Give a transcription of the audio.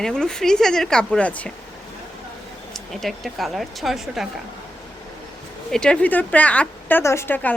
এগুলো ফ্রি সাইজের কাপড় আছে। এটা একটা কালার, 600 টাকা। এটার ভিতর প্রায় 8টা 10টা কালার।